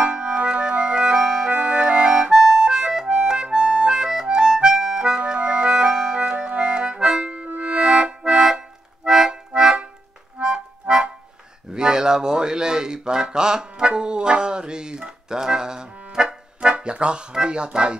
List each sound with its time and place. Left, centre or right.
0.0 s music: right
1.5 s organ: right
2.3 s harmonica: centre
2.6 s music: centre
5.2 s music: right
6.5 s accordion: right
7.4 s music: right
7.7 s accordion: right
11.7 s a sound: centre